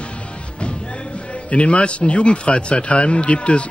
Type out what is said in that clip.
In den meisten Jugendfreizeitheimen gibt es